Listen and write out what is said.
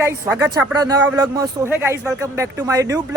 Guys, સ્વાગત છે આપણા નવા બ્લોગમાં. So hey guys, welcome back to my new.